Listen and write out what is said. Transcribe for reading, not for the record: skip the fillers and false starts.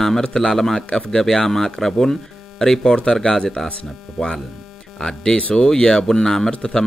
ምርት ለዓለም አቀፍ ገበያ ማቅረቡን ሪፖርተር ጋዜጣ አስነብቧል። አዲሱ የቡና ምርት።